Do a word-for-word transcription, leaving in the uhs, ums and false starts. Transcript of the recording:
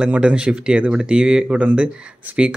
ഇങ്ങോട്ടൊന്ന് ഷിഫ്റ്റ് ചെയ്ത് ഇവിടെ ടി വി ഇവിടെ ഉണ്ട്, സ്പീക്കർ.